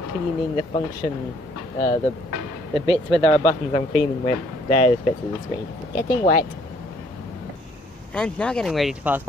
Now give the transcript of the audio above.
Cleaning the function, the bits where there are buttons I'm cleaning with various bits of the screen. It's getting wet. And now getting ready to pass